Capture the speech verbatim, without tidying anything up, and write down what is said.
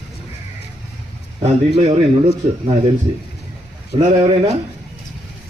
ఆ, దీంట్లో ఎవరైనా ఉండొచ్చు నాకు తెలిసి. ఉన్నారా ఎవరైనా?